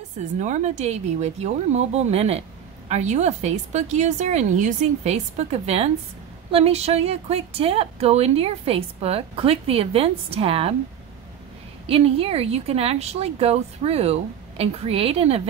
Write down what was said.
This is Norma Davey with your Mobile Minute. Are you a Facebook user and using Facebook events? Let me show you a quick tip. Go into your Facebook, click the Events tab. In here, you can actually go through and create an event.